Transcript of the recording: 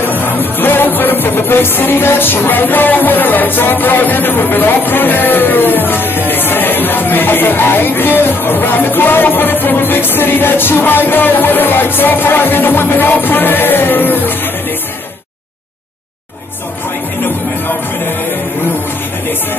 Go, but I'm from a big city that you might know, where the lights are bright and the women are pretty. I said I ain't been around the globe, but I'm from a big city that you might know, where the lights are bright and the women are pretty. Lights are bright and the women are pretty. And they say.